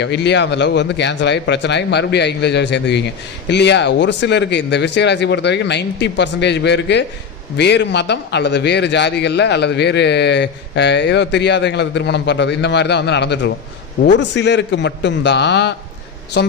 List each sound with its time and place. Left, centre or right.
0.0 s a man's voice: left